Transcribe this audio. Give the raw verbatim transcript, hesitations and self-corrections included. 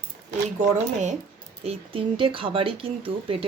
এই গরমে এই তিনটে খাবারই কিন্তু পেটে।